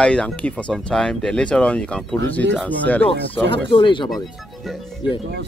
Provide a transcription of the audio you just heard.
It and keep for some time. Then later on you can produce it and sell it No, you have somewhere. Knowledge about it. Yes. Yeah.